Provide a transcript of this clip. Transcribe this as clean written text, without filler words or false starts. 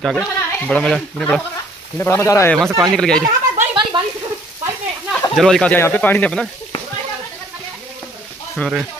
क्या गए, बड़ा मजा, इन्हें बड़ा मजा आ रहा है। वहाँ से पानी निकल गया, इधर जलवा दिखा दिया यहाँ पे पानी ने अपना। और।